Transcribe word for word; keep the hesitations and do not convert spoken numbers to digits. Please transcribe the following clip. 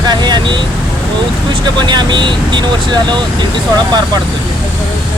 आहे आणि उत्कृष्टपणे आम्ही तीन वर्ष झालं दिंडी सोहळा पार पाडतोय.